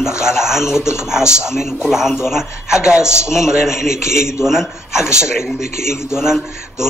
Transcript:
Dhaqaale ahaan waddanka maxaa saameyn ku lahaan doonaa? Xaggaas uma maleynaya inay ka eegi doonaan, xagga sharcigunbay ka eegi doonaan.